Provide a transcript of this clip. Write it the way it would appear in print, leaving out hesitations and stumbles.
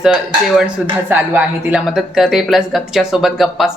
जेवण सुद्धा चालू आहे, तिला मदत करते, प्लस तिच्यासोबत गप्पा.